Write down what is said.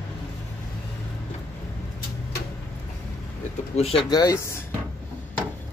Ito po siya, guys.